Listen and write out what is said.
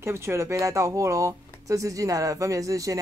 Capture 的背带到货喽！这次进来的分别是限量。